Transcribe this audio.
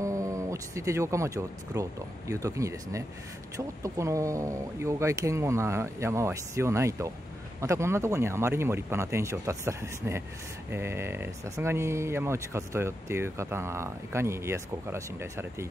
落ち着いて城下町を作ろうという時にですね、ちょっとこの要害堅固な山は必要ないと。またこんなところにあまりにも立派な天守を建てたらですね、さすがに山内一豊っていう方がいかに家康公から信頼されてい